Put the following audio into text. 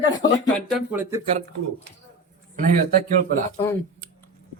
ನೀ content ಕೊಡತ್ತಿ, correct ಕೊಡು. ನಾ ಹೇಳ್ತಾ ಕೇಳ್ಪಲ್ಲ.